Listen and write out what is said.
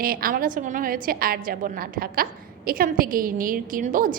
আমার কাছে মনে হয়েছে আর যাব না ঢাকা, এখান থেকেই নিয়ে কিনবো।